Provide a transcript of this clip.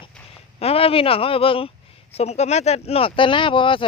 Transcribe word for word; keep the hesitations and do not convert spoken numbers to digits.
มาว่าพี่น้องเขาไปเบิ่งสมก็มาแต่นอกแต่หน้าบ่